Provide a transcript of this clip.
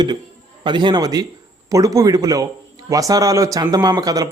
15వది పొడుపు విడుపులో వసారాలో చందమామ కథల.